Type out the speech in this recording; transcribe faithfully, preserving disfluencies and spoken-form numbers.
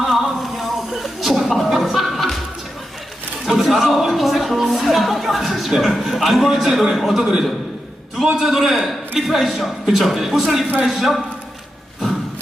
저 따라와. 네. 두 번째 노래 어떤 노래죠? 두 번째 노래. Reprise죠. 그쵸. 무슨 reprise죠?